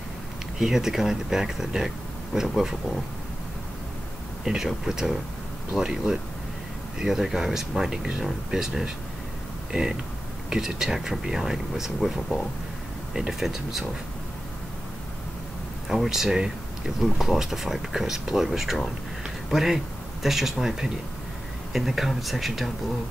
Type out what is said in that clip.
He hit the guy in the back of the neck with a wiffle ball. Ended up with a bloody lip. The other guy was minding his own business and gets attacked from behind with a wiffle ball and defends himself. I would say Luke lost the fight because blood was drawn. But hey, that's just my opinion. In the comment section down below,